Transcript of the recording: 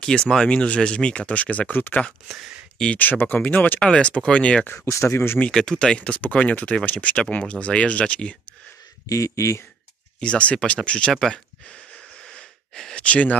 Jest mały minus, że żmijka troszkę za krótka i trzeba kombinować, ale spokojnie jak ustawimy żmijkę tutaj, to spokojnie tutaj właśnie przyczepą można zajeżdżać i zasypać na przyczepę czy na